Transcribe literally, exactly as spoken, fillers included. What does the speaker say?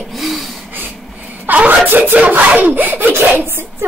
I wanted to win against.